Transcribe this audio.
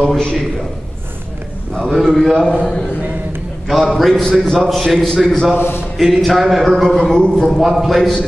A shake-up. Hallelujah. God breaks things up, shakes things up. Anytime I've ever moved from one place